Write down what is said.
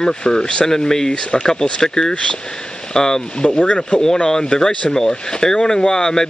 For sending me a couple stickers, but we're gonna put one on the racing mower. Now you're wondering why I may